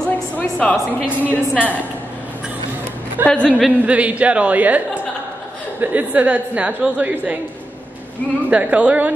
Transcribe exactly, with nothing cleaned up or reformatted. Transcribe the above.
Like soy sauce in case you need a snack. Hasn't been to the beach at all yet. It's so that's natural is what you're saying? Mm-hmm. That color on